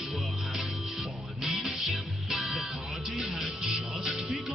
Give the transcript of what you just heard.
Were having fun. The party had just begun.